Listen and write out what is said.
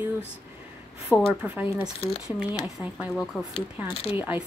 For providing this food to me. I thank my local food pantry. I